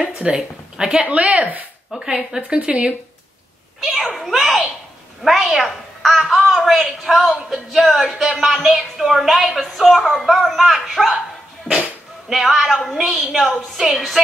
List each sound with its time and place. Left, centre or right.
0.2 s speech: centre
1.0 s speech: right
2.0 s a woman's voice: centre
2.5 s speech: right
3.8 s a woman's voice: centre
12.3 s a woman's voice: centre